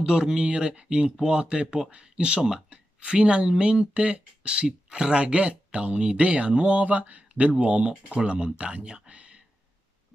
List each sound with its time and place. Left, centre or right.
0.0 s speech: centre; by 9.4 s right